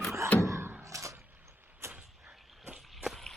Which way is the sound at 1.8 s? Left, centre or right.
Right.